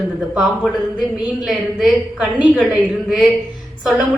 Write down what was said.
இருந்தது. பாம்புல இருந்து, மீன்ல இருந்து, கன்னிகள்ல இருந்து சொல்ல.